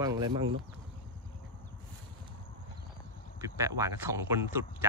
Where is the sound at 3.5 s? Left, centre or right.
Centre.